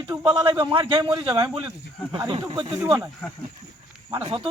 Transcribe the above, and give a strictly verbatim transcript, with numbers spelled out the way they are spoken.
YouTube বালা লাগবে, মার খেয়ে মরে যাবে, আমি বলে দিচ্ছি। আর ইউটিউব করতে দিব না, মানে শত।